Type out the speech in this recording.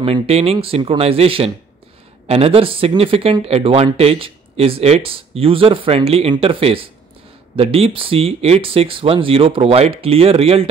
Maintaining synchronization. Another significant advantage is its user-friendly interface. The Deepsy 8610 provides clear real-time